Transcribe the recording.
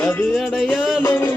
அது அடையாளம்.